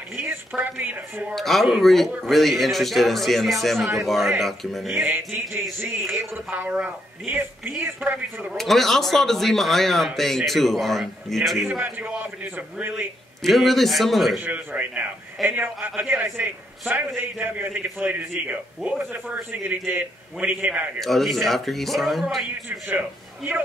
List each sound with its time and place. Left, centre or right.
0.1 s a sound: right
0.6 s speech: right
1.3 s speech: centre
5.0 s speech: right
6.6 s speech: right
8.5 s speech: centre
11.8 s speech: right
13.4 s speech: centre
14.4 s speech: right
21.0 s speech: centre
22.7 s a man's voice: right